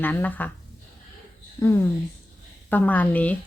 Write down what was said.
นั้นนะคะ ประมาณนี้